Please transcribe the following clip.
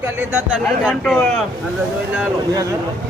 લીધા હતા. હાલો, જોઈ લે, હાલો.